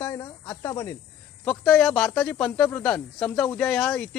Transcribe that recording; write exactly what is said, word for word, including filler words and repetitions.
आहे ना, आत्ता बनेल. फक्त या भारताचे पंतप्रधान समजा उद्या ह्या इथे.